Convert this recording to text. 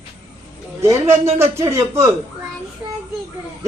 దేని మీద నుండి వచ్చాడు చెప్పు.